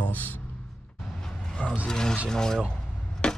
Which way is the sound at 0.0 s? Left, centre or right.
Left.